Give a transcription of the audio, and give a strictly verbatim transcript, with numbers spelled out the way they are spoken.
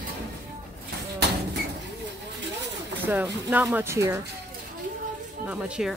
Um, so not much here. Not much here.